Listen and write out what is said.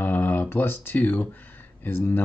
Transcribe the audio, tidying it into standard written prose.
Plus 2 is 9.